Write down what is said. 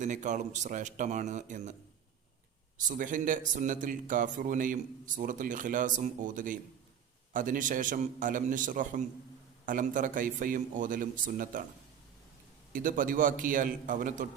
ിനേക്കാളും ശ്രേഷ്ഠമാണ് എന്ന്. സുബ്ഹിന്റെ സുന്നത്തിൽ കാഫിറൂനയും സൂറത്തുൽ ഇഖ്ലാസും ഓതുകയും അതിനുശേഷം അലം നശ്റഹും അലം തറ കൈഫയും ഓതലും സുന്നത്താണ്. ഇത് പതിവാക്കിയാൽ അവനെ തൊട്ട്.